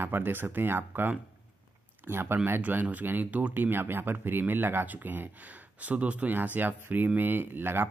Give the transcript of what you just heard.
यहाँ पर देख सकते हैं आपका यहाँ पर मैच ज्वाइन हो चुके हैं, यानी दो टीम यहाँ पर फ्री में लगा चुके हैं। सो दोस्तों यहाँ से आप फ्री में लगा।